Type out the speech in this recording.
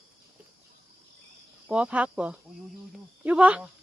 กอผักบ่ โอ้ อยู่ อยู่ อยู่ อยู่บ่